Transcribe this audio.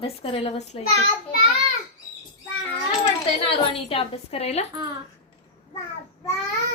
अभ्यास करायला बसला इथे. छान वाटतंय ना आरू आणि इथे अभ्यास करायला?